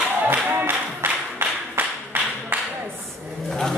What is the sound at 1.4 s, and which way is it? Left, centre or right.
Clapping, right.